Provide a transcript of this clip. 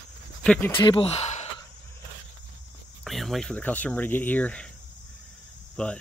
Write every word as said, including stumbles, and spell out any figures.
Picnic table and wait for the customer to get here. But